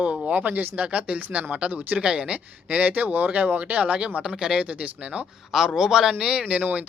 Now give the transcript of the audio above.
Open చేసిన దాకా తెలిసిందనమాట అది ఉసిరికాయ అని. నేనైతే ఊరగాయ ఒకటి అలాగే మటన్ కర్రీ అయితే తీసుకున్నాను. ఆ రూపాలన్నీ నేను.